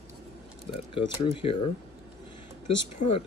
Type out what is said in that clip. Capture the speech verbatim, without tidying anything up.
That go through here. This part